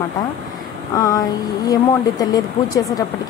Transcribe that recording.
అనమాట. ఏమో అండి తెలియదు, పూజ చేసేటప్పటికి.